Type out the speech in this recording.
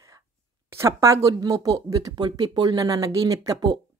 Sa pagod mo po, beautiful people, na nanaginip ka po.